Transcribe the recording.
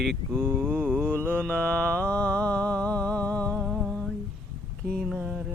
কুল নাই কিনার।